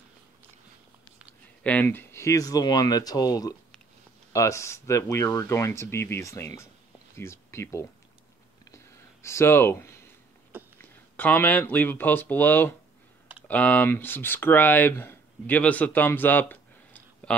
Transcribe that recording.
And he's the one that told us that we were going to be these things, these people. So, comment, leave a post below, subscribe, give us a thumbs up.